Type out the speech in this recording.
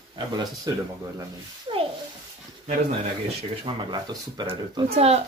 Ebből lesz a szőlőmagörlemény. Mert ez nagyon egészséges, már meglátod, szuper erőt ad.